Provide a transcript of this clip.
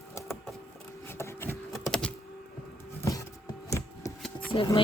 Це в